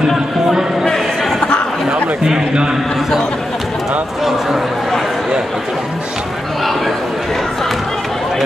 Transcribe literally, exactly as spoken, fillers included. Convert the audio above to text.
Four, team nine. Huh? Yeah.